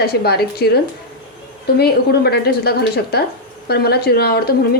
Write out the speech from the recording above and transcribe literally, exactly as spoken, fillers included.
असे बारीक चिरून. तुम्ही उकडून बटाटेसुद्धा घालू शकतात, पण मला चिरून आवडतो म्हणून मी.